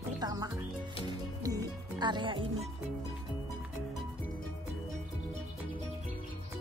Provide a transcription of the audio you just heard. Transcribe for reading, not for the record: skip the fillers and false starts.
Utama di area ini.